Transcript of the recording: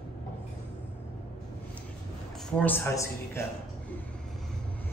Four size you go.